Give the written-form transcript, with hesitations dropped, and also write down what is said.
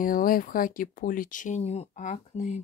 Лайфхаки по лечению акне.